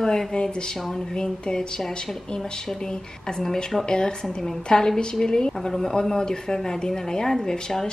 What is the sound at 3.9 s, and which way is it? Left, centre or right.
Speech, left.